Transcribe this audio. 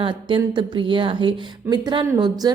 अत्यंत प्रिय आहे. मित्रांनो, जर